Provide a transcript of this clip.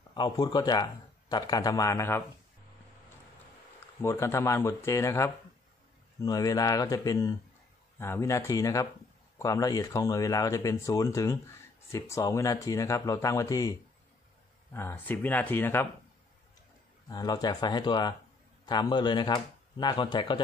Output ก็จะตัดการทำงานนะครับ โหมดการทำงานโหมด J นะครับ หน่วยเวลาก็จะเป็นวินาทีนะครับ ความละเอียดของหน่วยเวลาก็จะเป็น 0 ถึง 12 วินาทีนะครับ เราตั้งไว้ที่ 10 วินาทีนะครับ เราแจกไฟให้ตัว timer เลยนะครับ หน้า contact ก็จะ